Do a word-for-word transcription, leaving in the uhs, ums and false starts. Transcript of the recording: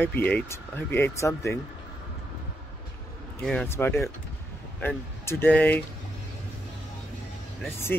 Hope you ate. I hope you ate something. Yeah, that's about it. And today, let's see.